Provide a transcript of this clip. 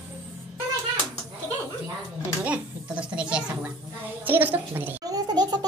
ठीक है हो गया। तो दोस्तों देखिए ऐसा हुआ। चलिए दोस्तों बने रहिए। दोस्तों देख सकते।